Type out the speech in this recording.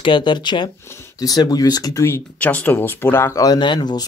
Terče. Ty se buď vyskytují často v hospodách, ale nejen v hospodách.